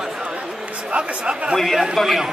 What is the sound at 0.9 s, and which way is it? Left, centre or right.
Speech, right.